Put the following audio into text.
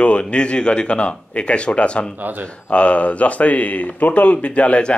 यो निजी गरिकन 21वटा छन्। जस्तै टोटल विद्यालय चाहिँ।